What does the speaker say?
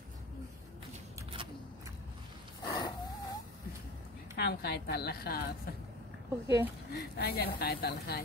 ห้ามขายตัดราคา โอเค ถ้ายันขายตัดราคา